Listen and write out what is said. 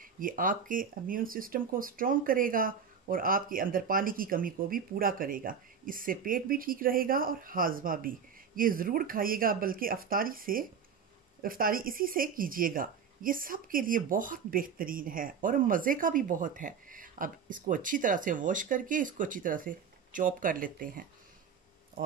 ये आपके immune system को स्ट्रॉन्ग करेगा और आपके अंदर पानी की कमी को भी पूरा करेगा। इससे पेट भी ठीक रहेगा और हाजमा भी। ये ज़रूर खाइएगा, बल्कि अफ्तारी इसी से कीजिएगा। ये सब के लिए बहुत बेहतरीन है और मज़े का भी बहुत है। अब इसको अच्छी तरह से वॉश करके इसको अच्छी तरह से चॉप कर लेते हैं।